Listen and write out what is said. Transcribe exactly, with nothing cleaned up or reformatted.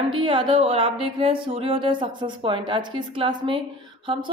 M D Yadav और आप देख रहे हैं सूर्योदय सक्सेस पॉइंट। आज की इस क्लास में हम।